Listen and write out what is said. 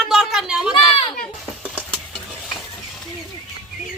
দরকার নেই, আমার দরকার নেই।